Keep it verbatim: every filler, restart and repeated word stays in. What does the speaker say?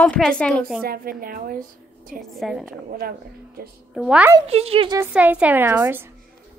Don't press Just go anything. Seven hours, ten Seven minutes, or whatever. Just Why did you just say seven hours?